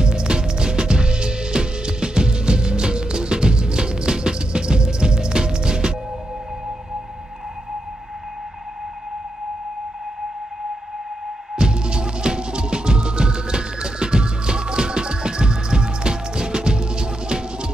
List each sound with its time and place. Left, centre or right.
0.0 s music: right
11.5 s music: right